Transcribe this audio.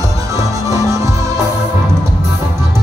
(no speech)